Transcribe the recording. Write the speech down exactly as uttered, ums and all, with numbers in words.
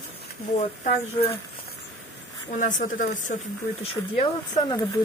Вот, также у нас вот это вот все тут будет еще делаться. Надо будет.